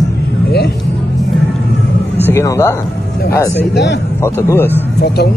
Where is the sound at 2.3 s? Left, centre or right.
Centre.